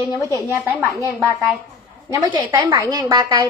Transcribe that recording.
Nha mấy chị nha, 87.000 3 cây. Nha mấy chị, 87.000 3 cây.